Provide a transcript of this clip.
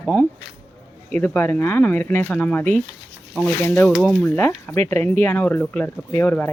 இது பாருங்கள், நம்ம ஏற்கனவே சொன்ன மாதிரி உங்களுக்கு எந்த உருவமும் இல்லை, அப்படியே ட்ரெண்டியான ஒரு லுக்கில் இருக்கக்கூடிய ஒரு வெரைட்டி.